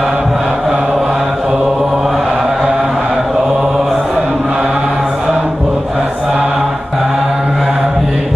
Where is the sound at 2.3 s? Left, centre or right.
Centre.